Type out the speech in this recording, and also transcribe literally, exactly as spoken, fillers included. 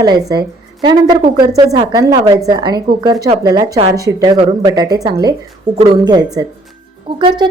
घालायचं आहे. त्यानंतर कुकरचं झाकण लावायचं आणि कुकरच्या आपल्याला चार शिट्ट्या करून बटाटे चांगले उकडून घ्यायचे आहेत. कुकरच्या.